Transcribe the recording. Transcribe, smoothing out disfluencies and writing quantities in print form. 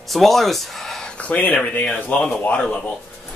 So while I was cleaning everything and I was low on the water level,